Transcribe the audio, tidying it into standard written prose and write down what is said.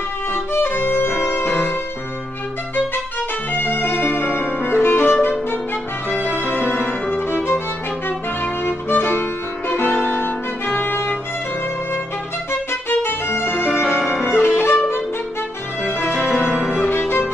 (no speech)